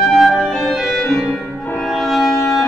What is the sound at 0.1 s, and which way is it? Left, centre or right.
Clarinet, centre.